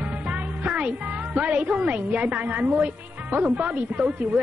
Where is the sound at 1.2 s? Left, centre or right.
Centre.